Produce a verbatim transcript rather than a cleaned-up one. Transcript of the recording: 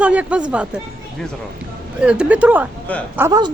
Як вас звати? Дмитро. Е, Дмитро. Так. А ваш